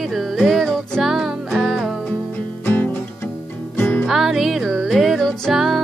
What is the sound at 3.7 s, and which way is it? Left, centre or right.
Music, left.